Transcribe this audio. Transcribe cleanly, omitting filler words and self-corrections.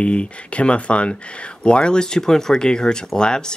The Kimafun wireless 2.4 GHz lav